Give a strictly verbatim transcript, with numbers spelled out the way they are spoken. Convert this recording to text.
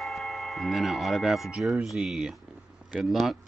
And then an autographed jersey. Good luck.